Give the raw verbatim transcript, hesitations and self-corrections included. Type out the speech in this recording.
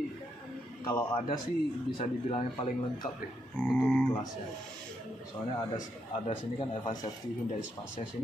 Kalau ada sih bisa dibilang yang paling lengkap deh hmm. untuk di kelasnya. Soalnya ada ada sini kan Advanced Safety Hyundai Smart Sense ini.